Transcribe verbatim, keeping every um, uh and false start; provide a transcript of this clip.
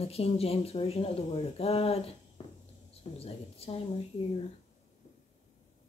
The King James Version of the Word of God. As soon as I get the timer here.